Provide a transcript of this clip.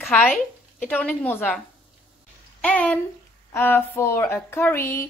খাই, এটা অনেক মজা। And for a curry.